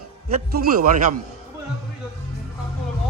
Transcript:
เฮ็ดทุกมื้อบ่นี่ครับ ทุกมื้อครับ